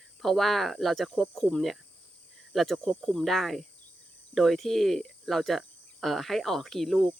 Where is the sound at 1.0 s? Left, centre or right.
Centre.